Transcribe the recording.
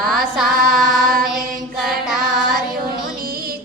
సా వెంకటార్యుని.